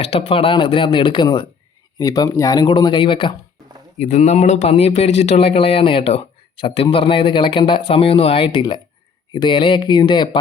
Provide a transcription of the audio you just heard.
കഷ്ടപ്പാടാണ് ഇതിനകത്ത് എടുക്കുന്നത്. ഇനിയിപ്പം ഞാനും കൂടെ ഒന്ന് കൈവെക്കാം. ഇത് നമ്മൾ പന്നിയെ പേടിച്ചിട്ടുള്ള കിളയാണ് കേട്ടോ. സത്യം പറഞ്ഞാൽ ഇത് കിളയ്ക്കേണ്ട സമയമൊന്നും ആയിട്ടില്ല. ഇത് ഇലയൊക്കെ ഇതിന്റെ.